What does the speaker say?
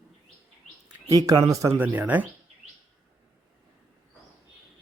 ഈ കാണുന്ന സ്ഥലം തന്നെയാണ്.